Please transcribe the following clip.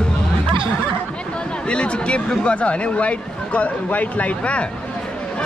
यसले चाहिँ के प्रुभ गर्छ भने वाइट लाइटमा।